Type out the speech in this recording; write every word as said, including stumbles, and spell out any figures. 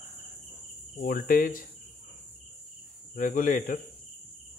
Voltage regulator.